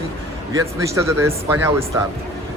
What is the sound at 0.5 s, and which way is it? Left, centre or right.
Speech, centre.